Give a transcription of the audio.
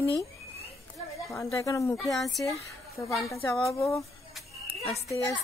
পানটা এখনো মুখে আছে, তো পানটা চাবাবো আস্তে আস্তে।